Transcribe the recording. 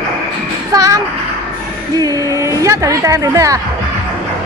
3、2、1就要掟定咩啊？